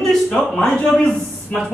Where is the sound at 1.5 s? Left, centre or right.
Left.